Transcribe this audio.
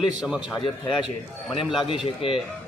Police સમક્ષ હાજર થયા છે. મને એમ લાગે છે કે